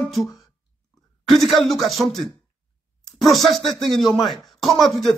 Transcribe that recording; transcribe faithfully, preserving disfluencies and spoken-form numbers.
To critical look at something. Process that thing in your mind. Come out with a.